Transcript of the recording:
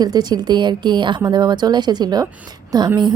ছিলতে ছিলতেই আর কি আহমদের বাবা চলে এসেছিলো। তো আমি